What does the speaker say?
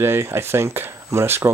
Today, I think I'm gonna scroll.